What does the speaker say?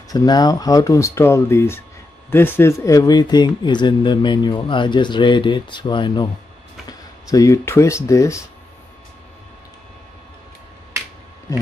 So now how to install these. This is everything is in the manual. I just read it so I know. So you twist this.